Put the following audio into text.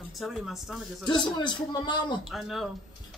I'm telling you, my stomach is This one is for my mama. I know.